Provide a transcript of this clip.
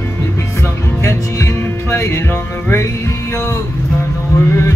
It'd be something catchy and play it on the radio. You learn the words.